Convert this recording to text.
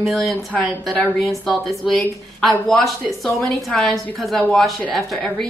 Million times that I reinstalled this wig. I washed it so many times because I wash it after every